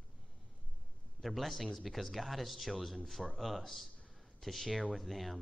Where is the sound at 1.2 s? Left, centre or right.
Centre.